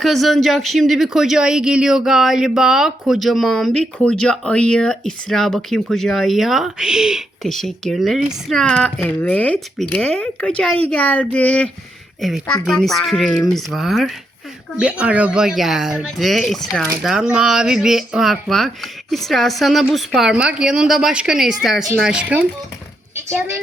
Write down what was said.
Kazanacak. Şimdi bir koca ayı geliyor galiba. Kocaman bir koca ayı. İsra, bakayım koca ayıya. Teşekkürler İsra. Evet, bir de koca ayı geldi. Evet, bir deniz küreğimiz var. Bir araba geldi İsra'dan. Mavi bir vak vak. İsra, sana buz parmak. Yanında başka ne istersin aşkım?